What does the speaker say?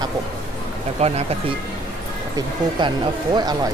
ครับผม แล้วก็น้ำกะทิ เป็นคู่กันโอ้โหอร่อย